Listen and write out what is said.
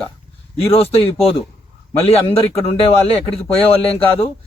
ఈ రోజుతో ఇది పోదు. మళ్ళీ అందరు ఇక్కడ ఉండే వాళ్ళే, ఎక్కడికి పోయే వాళ్ళేం కాదు.